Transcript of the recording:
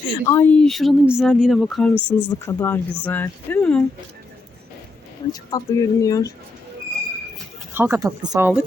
Ay şuranın güzelliğine bakar mısınız? Ne kadar güzel. Değil mi? Ay, çok tatlı görünüyor. Halka tatlısı aldık.